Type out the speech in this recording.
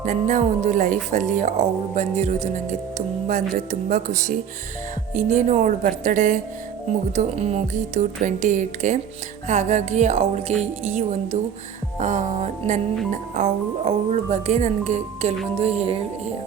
ನನ್ನ ಒಂದು ಲೈಫಲ್ಲಿ ಅವಳು ಬಂದಿರೋದು ನನಗೆ ತುಂಬ ಅಂದರೆ ತುಂಬ ಖುಷಿ. ಇನ್ನೇನು ಅವಳು ಬರ್ತಡೇ ಮುಗೀತು 28ಗೆ. ಹಾಗಾಗಿ ಅವಳಿಗೆ ಈ ಒಂದು ನನ್ನ ಅವಳ ಬಗ್ಗೆ ನನಗೆ ಕೆಲವೊಂದು ಹೇಳಿ.